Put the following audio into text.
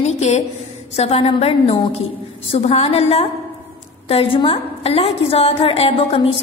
यानी कि सफ़ा नंबर 9 की। सुबहान अल्लाह। तर्जुमा: अल्लाह की ज़ात हर ऐब व कमी से।